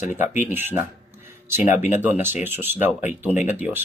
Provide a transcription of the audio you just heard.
Salita, finish na. Sinabi na doon na si Jesus daw ay tunay na Diyos.